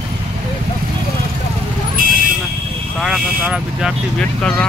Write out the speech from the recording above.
सारा का सारा विद्यार्थी वेट कर रहा।